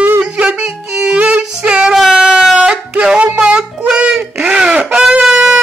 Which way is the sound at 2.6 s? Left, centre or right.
Centre.